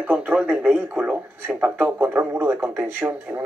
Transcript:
El control del vehículo, se impactó contra un muro de contención en una